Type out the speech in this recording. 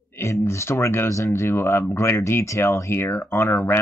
The story goes into greater detail here. On or around